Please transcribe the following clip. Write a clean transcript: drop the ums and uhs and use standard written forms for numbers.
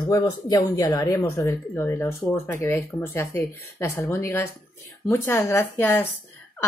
Huevos. Ya un día lo haremos, lo de los huevos, para que veáis cómo se hace las albóndigas. Muchas gracias.